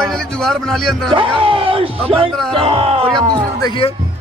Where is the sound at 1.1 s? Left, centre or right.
Centre.